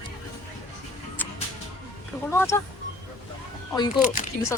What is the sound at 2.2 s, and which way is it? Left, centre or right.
Speech, centre.